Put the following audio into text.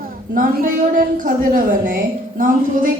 நன்றியுடன் கதிரவனை நாம் துதி.